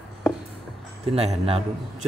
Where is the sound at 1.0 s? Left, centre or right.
Right.